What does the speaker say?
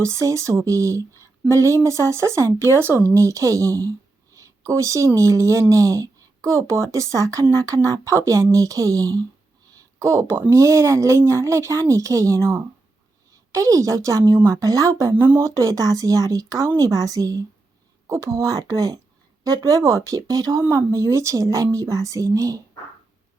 ဆဲဆိုပြီးမလေးမစားဆက်ဆံပြောဆိုနေခဲ့ရင်ကိုရှိနေလျက်နဲ့ကိုယ့်အပေါ်သစ္စာခဏခဏဖောက်ပြန်နေခဲ့ရင်ကိုယ့်အပေါ်အမြဲတမ်းလိမ်ညာလှည့်ဖြားနေခဲ့ရင်တော့အဲ့ဒီယောက်ျားမျိုးမှာဘလောက်ပဲမမောတွေ့သားစရာတွေကောင်းနေပါစေကိုယ့်ဘဝအတွက်လက်တွဲဖော်အဖြစ်ဘယ်တော့မှမရွေးချယ်လိုက်မိပါစေနဲ့။